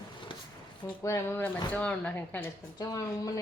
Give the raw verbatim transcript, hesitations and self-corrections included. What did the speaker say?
હું કોરા મમરામાં ચવાણું નાખીને ખાઈ લઈશ, પણ ચવાણું મને.